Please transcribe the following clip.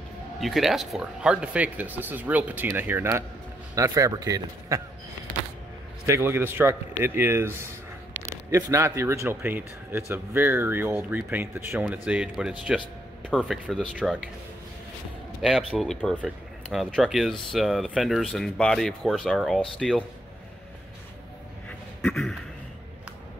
you could ask for. Hard to fake this. This is real patina here, not fabricated. Let's take a look at this truck. It is, if not the original paint, it's a very old repaint that's showing its age, but it's just perfect for this truck. Absolutely perfect. The truck is, the fenders and body, of course, are all steel.